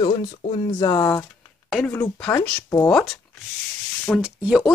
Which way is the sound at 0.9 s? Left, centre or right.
Left.